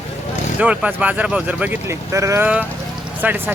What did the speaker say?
जवळपास बाजारभाव जर बघितले तर 750.